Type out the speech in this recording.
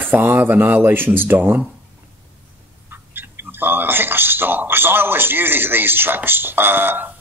5, Annihilation's Dawn. I think that's the start, because I always view these tracks.